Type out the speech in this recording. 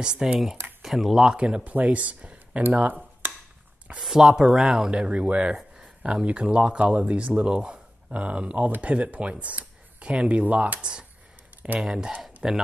This thing can lock into place and not flop around everywhere. You can lock all of these little, all the pivot points can be locked and then